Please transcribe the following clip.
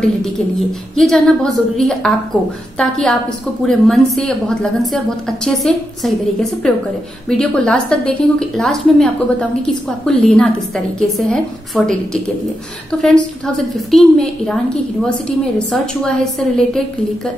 Fertility के लिए। ये जानना बहुत जरूरी है आपको, ताकि आप इसको पूरे मन से, बहुत लगन से और बहुत अच्छे से सही तरीके से प्रयोग करें। वीडियो को लास्ट तक देखें, क्योंकि लास्ट में मैं आपको बताऊंगी कि इसको आपको लेना किस तरीके से है फर्टिलिटी के लिए। तो फ्रेंड्स, 2015 में ईरान की यूनिवर्सिटी में रिसर्च हुआ है इससे रिलेटेड,